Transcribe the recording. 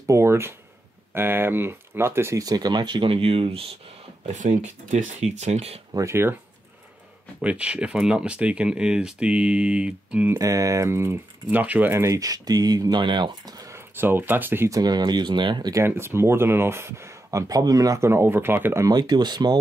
Board, not this heatsink. I'm actually going to use, I think, this heatsink right here, which, if I'm not mistaken, is the Noctua NH-D9L. So that's the heatsink I'm going to use in there. Again, it's more than enough. I'm probably not going to overclock it. I might do a small